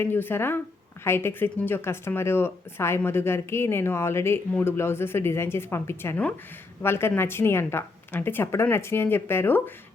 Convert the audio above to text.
చూసారా, hitech city నుంచి ఒక కస్టమరు సాయి మధు గారికి నేను already 3 blouses design చేసి పంపించాను. వాళ్ళకి అది నచ్చినాయి అంట. అంటే చెప్పడం నచ్చినాయి అని చెప్పారు.